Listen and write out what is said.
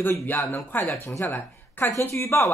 这个雨啊能快点停下来。看天气预报吧。